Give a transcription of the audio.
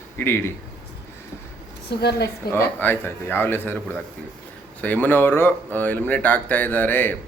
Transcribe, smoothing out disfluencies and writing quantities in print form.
ಇಡಿ ಇಡಿ. Sugar less ಬೇಕಾ? ಆಯ್ತು ಆಯ್ತು, ಯಾವ ಲೇಸ್ ಆದರೂ ಕುಡ್ದಾಕ್ತೀವಿ. ಸೊ ಯಮುನಾ ಅವರು ಎಲಿಮಿನೇಟ್ ಆಗ್ತಾ ಇದ್ದಾರೆ.